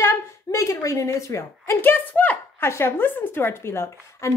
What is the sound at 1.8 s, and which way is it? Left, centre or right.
A woman's voice, left.